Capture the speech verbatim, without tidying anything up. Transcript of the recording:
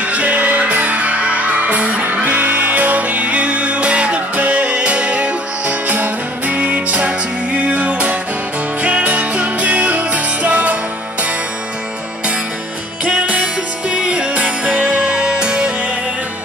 Can. Only me, only you and the band. Trying to reach out to you. Can't let the music stop. Can't let this feeling end.